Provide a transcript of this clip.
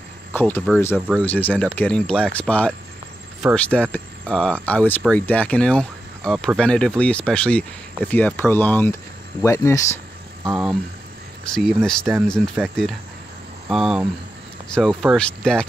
Cultivars of roses end up getting black spot. First step, I would spray Daconil preventatively, especially if you have prolonged wetness. See, even the stem's infected. So first,